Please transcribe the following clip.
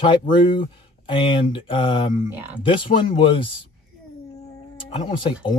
Type roux, and this one was, I don't want to say